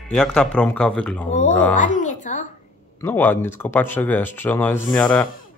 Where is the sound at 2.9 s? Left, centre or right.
Centre.